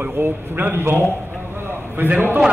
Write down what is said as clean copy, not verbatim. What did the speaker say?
Euros, poulain vivant. Faisait longtemps.